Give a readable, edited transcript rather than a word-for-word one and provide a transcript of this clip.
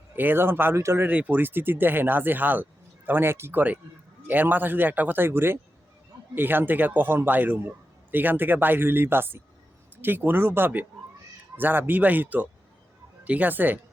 এ যখন পাবলিক টয়লেটের এই পরিস্থিতি দেখে না যে হাল, তখন এ কী করে? এর মাথা শুধু একটা কথাই ঘুরে, এখান থেকে কখন বাইর হমু, এখান থেকে বাইর হইলেই বাঁচি। ঠিক অনুরূপভাবে যারা বিবাহিত, ঠিক আছে?